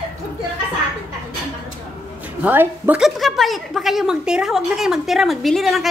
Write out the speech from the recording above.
Magtira ka sa atin, tangina. Hoy, bakit pa kayo magtira? Huwag na kayo magtira. Magbili na lang kayo.